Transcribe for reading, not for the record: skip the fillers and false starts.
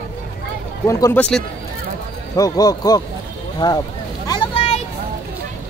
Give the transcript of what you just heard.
कोण कोण बसलीत? हो हो हो हा. Hello guys.